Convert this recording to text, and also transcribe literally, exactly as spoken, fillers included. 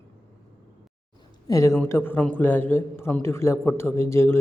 এরকম একটা ফর্ম খুলে আসবে, ফর্মটি ফিল আপ করতে হবে যেগুলো।